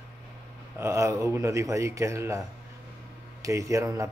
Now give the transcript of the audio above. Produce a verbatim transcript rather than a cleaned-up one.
A- a- uno dijo ahí que es la que hicieron la